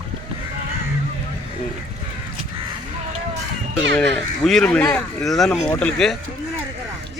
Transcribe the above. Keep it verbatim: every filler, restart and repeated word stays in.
ம். மீன், உயிர் மீன். இதுதான் நம்ம ஹோட்டலுக்கு.